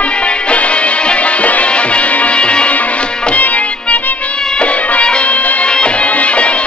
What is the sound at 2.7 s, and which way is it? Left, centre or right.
Music, left.